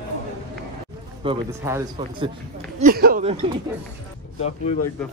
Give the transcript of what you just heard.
Bro, but this hat is fucking sick. Yo, they're definitely like the